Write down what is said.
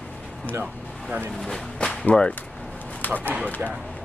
No, not anymore. Right. Because people are dying.